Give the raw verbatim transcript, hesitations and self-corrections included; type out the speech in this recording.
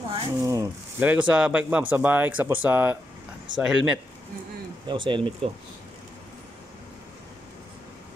Mm. Lagay ko sa bike, ma'am, sa bike, tapos sa sa helmet. Mm-mm. Lagay ko sa helmet ko.